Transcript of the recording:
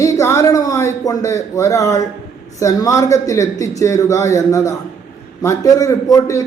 നീ കാരണമായിക്കൊണ്ട് ഒരാൾ സന്മാർഗത്തിൽ എത്തിച്ചേരുക എന്നതാണ്. മറ്റൊരു റിപ്പോർട്ടിൽ